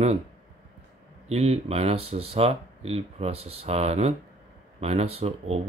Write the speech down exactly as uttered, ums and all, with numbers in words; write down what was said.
일 마이너스 사, 일 플러스 사는 마이너스 오.